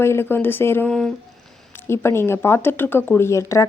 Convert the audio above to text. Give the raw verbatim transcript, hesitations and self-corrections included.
கோயிலுக்கு வந்து சேரும். இப்போ நீங்கள் பார்த்துட்ருக்கக்கூடிய ட்ராக்டர்.